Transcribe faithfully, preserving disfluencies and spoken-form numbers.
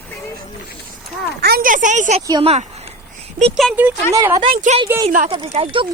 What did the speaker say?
Anca seni çekiyorum ha. Bir kendim için merhaba, ben kel değilim arkadaşlar. Çok.